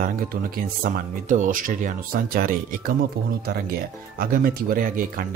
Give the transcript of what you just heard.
තරඟ තුනකින් සමන්විත ඕස්ට්‍රේලියානු සංචාරයේ එකම පුහුණු තරඟය අගමැතිවරයාගේ.